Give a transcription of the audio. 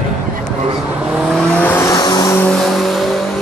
(no speech)